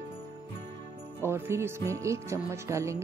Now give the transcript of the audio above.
और फिर इसमें 1 चम्मच डालेंगे।